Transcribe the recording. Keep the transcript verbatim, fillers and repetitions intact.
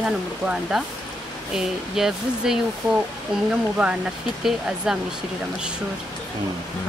Hano mu Rwanda, eh, yavuze yuko umwe mu bana afite azamwishyurira amashuri.